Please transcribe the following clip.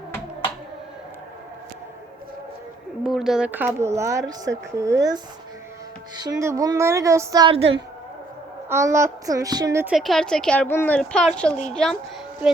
Burada da kablolar, sakız. Şimdi bunları gösterdim. Anlattım. Şimdi teker teker bunları parçalayacağım ve